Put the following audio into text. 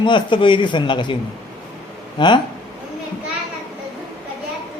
मस्त पैकी दिसन लागा शिवणी. हा. मम्मी, कानातलं झुमकं द्या.